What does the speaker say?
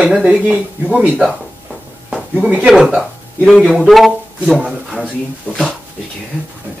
있는데 여기 유금이 있다. 유금이 깨버렸다. 이런 경우도 이동할 가능성이 높다. 이렇게 보시면.